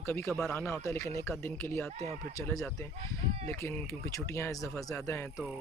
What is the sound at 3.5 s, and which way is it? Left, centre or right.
Speech, left.